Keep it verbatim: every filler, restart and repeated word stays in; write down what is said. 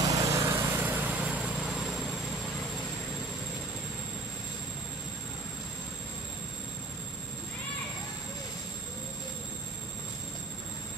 (no speech)